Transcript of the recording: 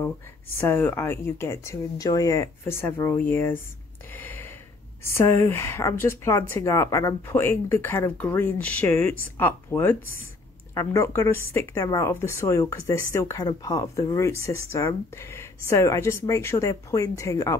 So you get to enjoy it for several years. So I'm just planting up and I'm putting the kind of green shoots upwards. I'm not going to stick them out of the soil because they're still kind of part of the root system. So I just make sure they're pointing up.